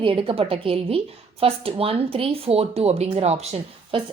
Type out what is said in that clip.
எடுக்கப்பட்ட கேள்வி. ஃபர்ஸ்ட் 1 3 4 2 அப்படிங்கிற ஆப்ஷன். ஃபர்ஸ்ட்.